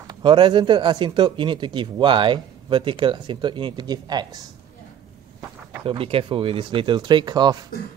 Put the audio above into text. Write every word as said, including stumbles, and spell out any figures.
Horizontal asymptote, you need to give y. Vertical asymptote, you need to give x. So be careful with this little trick of.